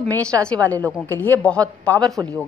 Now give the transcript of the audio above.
मेष राशि वाले लोगों के लिए बहुत पावरफुल योग।